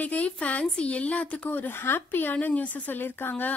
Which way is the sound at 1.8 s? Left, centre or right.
Left.